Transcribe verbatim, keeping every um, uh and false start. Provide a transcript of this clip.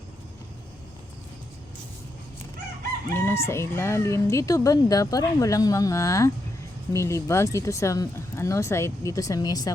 Yan na sa ilalim. Dito banda parang walang mga mealybugs dito sa ano sa dito sa mesa.